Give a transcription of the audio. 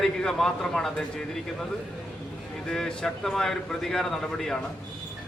മാത്രമാണ് അദ്ദേഹം ചെയ്തിരിക്കുന്നത്. ഇത് ശക്തമായ ഒരു പ്രതികാര നടപടിയാണ്.